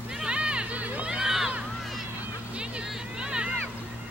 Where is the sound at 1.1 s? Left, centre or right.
Centre.